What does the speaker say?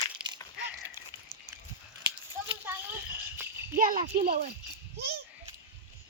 गेला किलोवर.